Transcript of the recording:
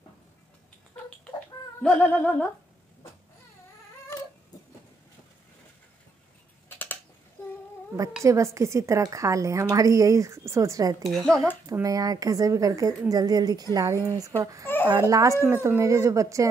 लो लो लो लो लो। बच्चे बस किसी तरह खा लें, हमारी यही सोच रहती है। लो, लो। तो मैं यहाँ कैसे भी करके जल्दी जल्दी खिला रही हूँ इसको। और लास्ट में तो मेरे जो बच्चे हैं।